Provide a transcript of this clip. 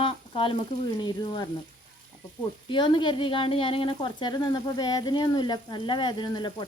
കാലുമക്ക് വീണിരുന്നു പറഞ്ഞു. അപ്പോൾ പൊട്ടിയോന്ന് കരുതിക്കാണ്ട് ഞാനിങ്ങനെ കുറച്ച് നേരം നിന്നപ്പോൾ വേദനയൊന്നുമില്ല, നല്ല വേദനയൊന്നുമില്ല.